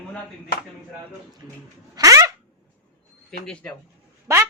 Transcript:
Muna, 10 days kaming sarado. Ha? 10 days daw. Bakit?